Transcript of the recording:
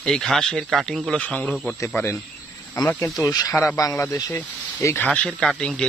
এই ঘাসের কাটিংগুলো সংগ্রহ করতে পারেন। আমরা কিন্তু সারা বাংলাদেশে এই ঘাসের কাটিং।